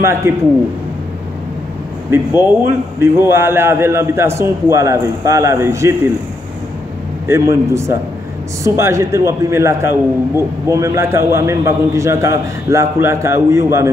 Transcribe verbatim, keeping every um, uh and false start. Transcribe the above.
Make pou ou. Li ba ou l, li voye w ale avè l nan bitasyon pou ale avè l. Pa ale avè l, jete l. E mwen m di w sa. Si w pa jete l, w ap limen lakay ou. Bon, menm lakay ou a menm, m pa konn kijan ka lakou lakay ou ye, ou pa menm.